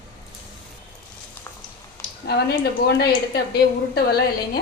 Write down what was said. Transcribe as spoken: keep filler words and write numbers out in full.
நான் வந்து இந்த போண்டா எடுத்து அப்படியே உருட்டவெல்லாம் இல்லைங்க.